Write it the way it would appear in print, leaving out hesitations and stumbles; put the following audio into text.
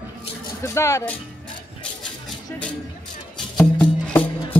Dare.